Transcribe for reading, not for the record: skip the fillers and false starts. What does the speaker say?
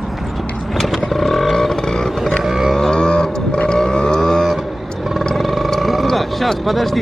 Ну куда? Сейчас, подожди.